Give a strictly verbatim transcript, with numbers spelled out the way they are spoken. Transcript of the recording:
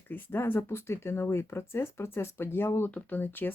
Якийсь, да? Запустити новий процес, процес по дьяволу, тобто нечесний.